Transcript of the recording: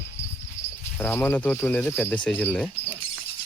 రామన్న తోట ఉండేది పెద్ద సైజుల్లో.